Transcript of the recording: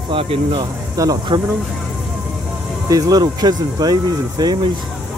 Fucking, they're not criminals. There's little kids and babies and families.